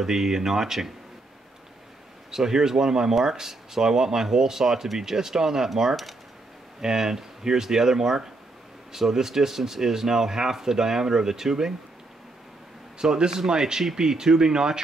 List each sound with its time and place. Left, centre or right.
0.0 s speech: centre
2.3 s speech: centre
6.8 s speech: centre
13.0 s speech: centre